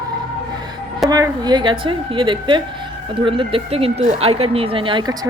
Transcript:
আমার ইয়ে গেছে ইয়ে দেখতে, ধুরন্ধর দেখতে, কিন্তু I card নিয়ে যায়নি। I card ছাড়া।